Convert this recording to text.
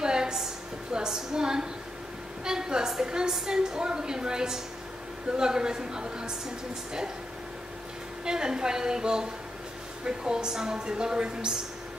X plus 1 and plus the constant, or we can write the logarithm of a constant instead. And then finally we'll recall some of the logarithms.